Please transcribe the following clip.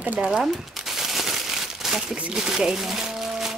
Ke dalam plastik segitiga ini.